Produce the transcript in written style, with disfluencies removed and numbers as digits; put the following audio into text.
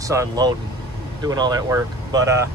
Sun loading, doing all that work. But